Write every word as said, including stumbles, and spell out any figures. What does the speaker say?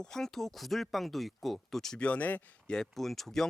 황토 구들방도 있고 또 주변에 예쁜 조경.